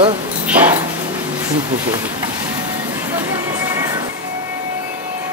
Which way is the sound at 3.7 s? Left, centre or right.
Centre.